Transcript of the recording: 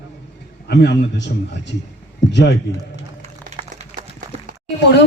আমি আপনাদের সঙ্গে আছি। জয় হিন্দ। পৌর।